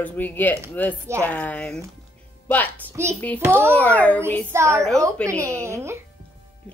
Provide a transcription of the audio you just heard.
We get this time. But before we start opening,